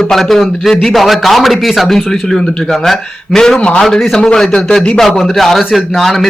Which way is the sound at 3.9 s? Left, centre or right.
Centre.